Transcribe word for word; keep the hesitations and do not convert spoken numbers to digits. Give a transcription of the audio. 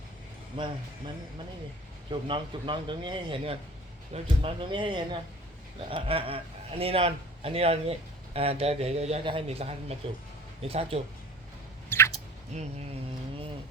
มามานี่มานี่ดิจูบน้องจูบน้องตรงนี้ให้เห็นก่อน เราจูบน้องตรงนี้ให้เห็นก่อนแล้วอ่ะอ่ะอ่ะอันนี้นอน อันนี้นอนอย่างนี้อ่าเดี๋ยวเดี๋ยวเดี๋ยวจะให้นิซ่ามาจูบนิซ่าจูบ อือหือ